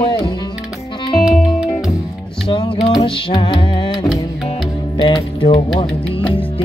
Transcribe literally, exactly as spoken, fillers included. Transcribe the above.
Way. The sun's gonna shine in my back door one of these days.